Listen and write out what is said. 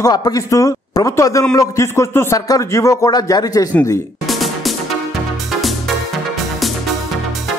అప్పగిస్తూ ప్రభుత్వ అధీనంలోకి తీసుకొస్తూ సర్కారు జీవో కూడా జారీ చేసింది.